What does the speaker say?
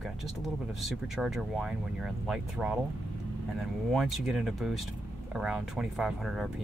Got just a little bit of supercharger whine when you're in light throttle, and then once you get into boost around 2500 RPM,